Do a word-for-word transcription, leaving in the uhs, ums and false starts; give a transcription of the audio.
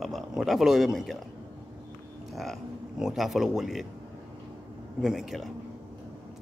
Ba moo ta fo la wo be meŋ ke la, haa, moo ta fo la wolu ye i be meŋ ke la.